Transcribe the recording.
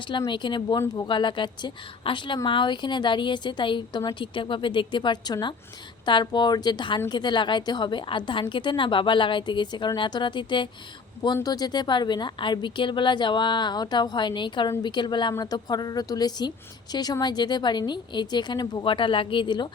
আসলাম, এখানে বোন ভোগা লাগাচ্ছে। আসলে মা ওইখানে দাঁড়িয়েছে, তাই তোমরা ঠিকঠাকভাবে দেখতে পারছো না। তারপর যে ধান খেতে লাগাইতে হবে, আর ধান খেতে না বাবা লাগাইতে গেছে, কারণ এত রাতিতে বোন তো যেতে পারবে না। আর বিকেলবেলা যাওয়া ওটাও হয় নাই, কারণ বিকেলবেলা আমরা তো ফটো টটো তুলেছি, সেই সময় যেতে পারিনি। এই যে এখানে ভোগাটা লাগিয়ে দিল।